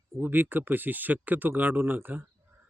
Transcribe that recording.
उभी कपाशी शक्यतो गाडू नका.